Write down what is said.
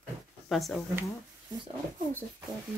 Pass auf, ne? Ich muss auch Hausaufgaben.